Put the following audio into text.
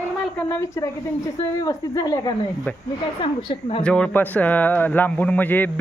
मालकांना विचारा की त्यांची सोय व्यवस्थित झाल्या का नाही. मी काय सांगू शकणार नाही. जवळपास लांबून म्हणजे.